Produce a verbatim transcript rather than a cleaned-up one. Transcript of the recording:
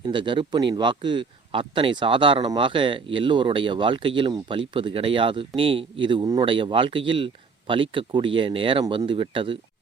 இந்த கருப்பனின் வாக்கு அத்தனை சாதாரணமாக எல்லோருடைய வாழ்க்கையிலும் பலிப்பது கிடையாது. நீ இது உன்னுடைய வாழ்க்கையில் பலிக்கக்கூடிய நேரம் வந்துவிட்டது.